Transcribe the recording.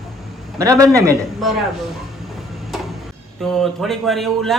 બરાબર ને મેડમ? બરાબર. તો થોડીક વાર એવું લાગે.